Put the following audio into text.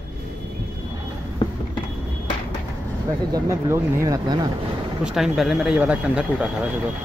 वैसे जब मैं व्लॉग नहीं बनाता था ना, कुछ टाइम पहले मेरा ये वाला कंधा टूटा था वैसे तो।